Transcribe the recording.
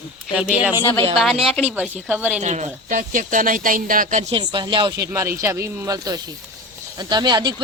પછી 2 મહિના પછી બહાર નીકળી પડશે, ખબર નહીં પડે. ટચ તો નહીં, 3 દાડા કરશે ને પહેલે આવશે, મારો હિસાબ એમ મળતો છે અને તમે અધિક.